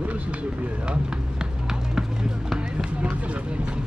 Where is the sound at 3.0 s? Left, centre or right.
Right.